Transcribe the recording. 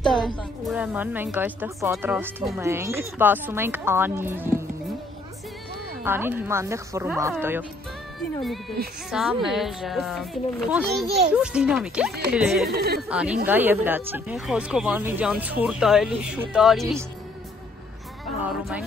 Ուրեմն մենք այստեղ պատրաստվում ենք, սպասում ենք Անիին։ Անին հիմա այնտեղ ֆռում է ավտոյով։ Սա մեր լուրջ դինամիկ է բերել։ Անին գա և լացի։ Մի խոսքով Անի ջան, ցուրտ ա էլի, շուտ արի։ Վառում ենք։